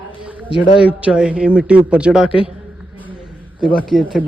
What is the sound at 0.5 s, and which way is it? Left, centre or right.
Speech, left.